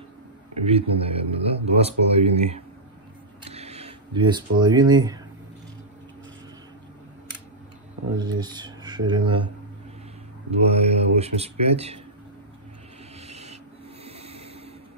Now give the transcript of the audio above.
Видно, наверное, да? 2,5. 2,5. Вот здесь ширина 2,85.